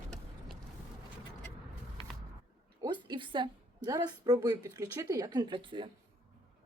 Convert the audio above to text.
Ось і все. Зараз спробую підключити, як він працює.